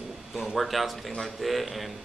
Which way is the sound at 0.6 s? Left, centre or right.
Centre.